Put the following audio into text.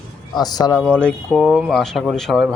আসসালামু আলাইকুম, আশা করি সবাই।